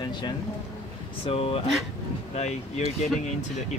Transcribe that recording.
Attention. So like you're getting into the